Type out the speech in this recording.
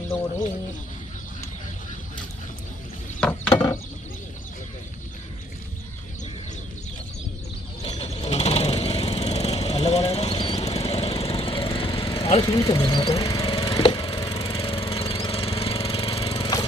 നല്ല പോലെ ആള് ക്ഷീണിച്ചു കേട്ടോ.